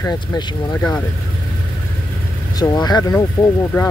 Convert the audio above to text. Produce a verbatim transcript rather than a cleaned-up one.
transmission when I got it. So I had an old four-wheel drive.